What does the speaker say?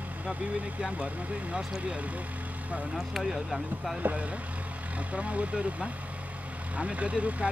र विभिन्न क्याम्पहरूमा चाहिँ नर्सरीहरू हामीले उत्पादन गरेर क्रमबद्ध रूपमा हामीले जति रुख।